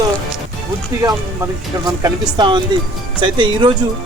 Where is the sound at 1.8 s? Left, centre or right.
Centre.